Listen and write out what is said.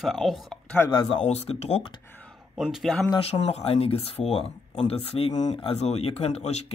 Auch teilweise ausgedruckt. Und wir haben da schon noch einiges vor. Und deswegen, also ihr könnt euch